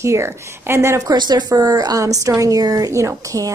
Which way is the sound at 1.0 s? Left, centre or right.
Right.